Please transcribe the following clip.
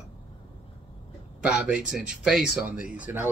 5/8 inch face on these, and I